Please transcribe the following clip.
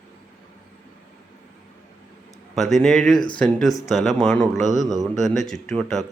17 cent സ്ഥലമാണുള്ളത്. അതുകൊണ്ട് തന്നെ ചുറ്റുവട്ട.